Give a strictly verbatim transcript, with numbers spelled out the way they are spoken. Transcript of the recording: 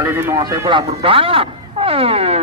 Kali ini menguasai bola berbahaya. Oh.